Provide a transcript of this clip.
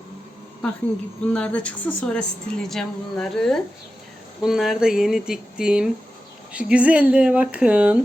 Bakın bunlar da çıksın, sonra stilleyeceğim bunları. Bunlar da yeni diktiğim. Şu güzelliğe bakın.